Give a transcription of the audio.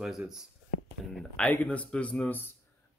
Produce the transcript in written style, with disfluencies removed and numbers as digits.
Jetzt ein eigenes Business.